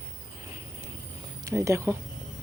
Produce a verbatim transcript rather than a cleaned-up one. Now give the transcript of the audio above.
এই দেখো।